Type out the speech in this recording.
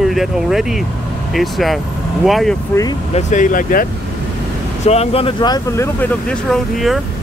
That already is wire free, let's say it like that. So I'm gonna drive a little bit of this road here.